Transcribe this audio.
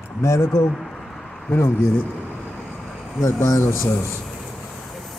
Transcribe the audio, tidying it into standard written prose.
Medical, we don't get it. We got to buy it ourselves.